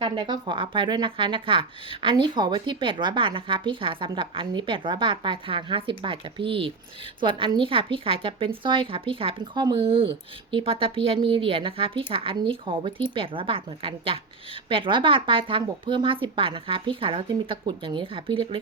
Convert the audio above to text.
การใดก็ขออภัยด้วยนะคะนะคะ อันนี้ขอไว้ที่ 800 บาทนะคะ พี่ขาสำหรับอันนี้ 800 บาทปลายทาง 50 บาทจ้ะพี่ ส่วนอันนี้ค่ะพี่ขาจะเป็นสร้อยค่ะ พี่ขาเป็นข้อมือ มีปลาตะเพียนมีเหรียญนะคะ พี่ขาอันนี้ขอไว้ที่ 800 บาทเหมือนกันจ้ะ800 บาทปลายทางบวกเพิ่ม 50 บาทนะคะ พี่ขาเราจะมีตะกรุดอย่างนี้ค่ะ พี่เล็ก